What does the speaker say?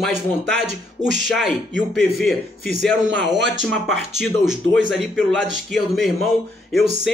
Mais vontade. O Chay e o PV fizeram uma ótima partida, os dois ali pelo lado esquerdo, meu irmão. Eu sempre